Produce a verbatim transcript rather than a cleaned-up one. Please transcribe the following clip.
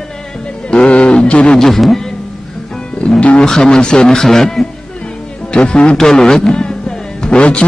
Jërëjëfu di ñu xamal seeni xalaat te fu ñu toll rek foo ci.